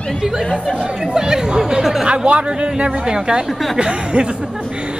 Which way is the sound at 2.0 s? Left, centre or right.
Right.